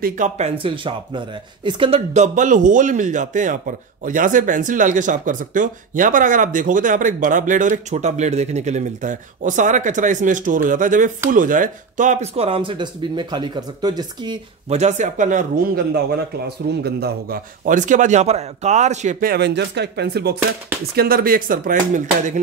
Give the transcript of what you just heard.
का pencil sharpener है। इसके अंदर डबल होल मिल जाते हैं यहाँ पर, और यहाँ से पेंसिल डाल के शार्प कर सकते हो। यहाँ पर अगर आप देखोगे तो यहाँ पर एक बड़ा ब्लेड और एक छोटा ब्लेड देखने के लिए मिलता है, और सारा कचरा इसमें स्टोर हो जाता है। जब ये फुल हो जाए तो आप इसको आराम से डस्टबिन में खाली कर सकते हो, जिसकी वजह से आपका ना रूम गंदा होगा ना क्लासरूम गंदा होगा। और इसके बाद यहाँ पर कार शेप में एवेंजर्स का एक पेंसिल बॉक्स है, इसके अंदर भी एक सरप्राइज मिलता है देखने।